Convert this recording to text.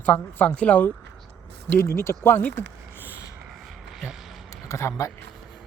ฝั่งที่เรา ยืนอยู่นี่จะกว้างนิดนึง เนี่ยก็ทำไป